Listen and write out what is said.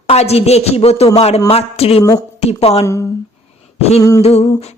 আজি দেখিব তোমার মাতৃমুক্তিপণ। হিন্দু।